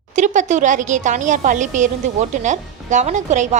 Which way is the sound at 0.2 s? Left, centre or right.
Right.